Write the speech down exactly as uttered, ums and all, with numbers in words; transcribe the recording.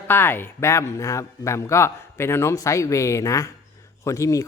ป้ายแบมนะครับแบมก็เป็นแนวโน้ม sideway นะ คนที่มี